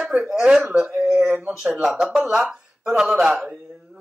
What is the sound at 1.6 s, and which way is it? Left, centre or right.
Speech, centre.